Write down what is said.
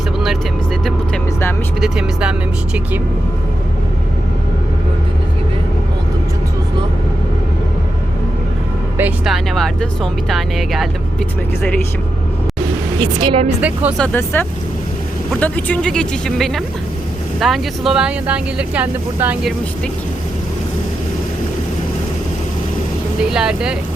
İşte bunları temizledim. Bu temizlenmiş. Bir de temizlenmemişi çekeyim. Gördüğünüz gibi oldukça tuzlu. 5 tane vardı. Son bir taneye geldim. Bitmek üzere işim. İskelemizde Kos Adası. Buradan üçüncü geçişim benim. Daha önce Slovenya'dan gelirken de buradan girmiştik. Şimdi ileride.